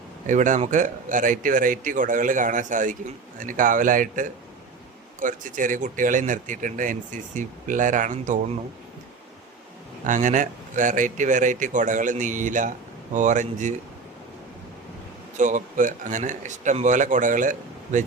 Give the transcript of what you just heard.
ഇവിടെ നമുക്ക് variety variety കുടകൾ കാണാൻ സാധിക്കും. അതിന് കാവലായിട്ട് കുറച്ച് ചെറിയ കുട്ടികളെ നിർത്തിയിട്ടുണ്ട്. NCC പിള്ളേരാണെന്ന് തോന്നുന്നു. അങ്ങനെ വെറൈറ്റി വെറൈറ്റി കുടകൾ, നീല, ഓറഞ്ച്, ചുവപ്പ്, അങ്ങനെ ഇഷ്ടം പോലെ കുടകൾ.